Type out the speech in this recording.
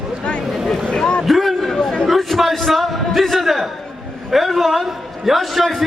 Dün 3 Mayıs'ta Rize'de Erdoğan Yaşçay.